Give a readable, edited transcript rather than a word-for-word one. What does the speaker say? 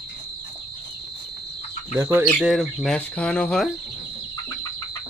দেখো, এদের ম্যাশ খাওয়ানো হয়।